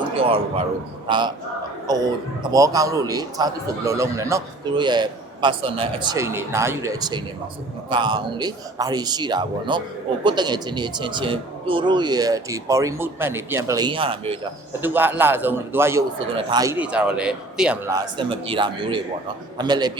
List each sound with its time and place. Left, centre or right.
1.0 s a man's voice: centre